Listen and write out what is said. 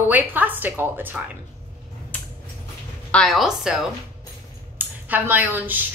Away plastic all the time. I also have my own.